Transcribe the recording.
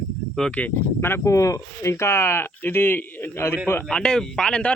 Okay, మనకు ఇంకా ఇది అది అంటే పాలు ఎంత?